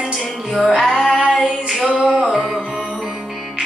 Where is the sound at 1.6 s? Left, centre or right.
Right.